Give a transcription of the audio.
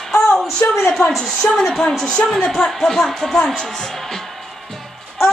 Oh, show me the punches, show me the punches, show me the punches.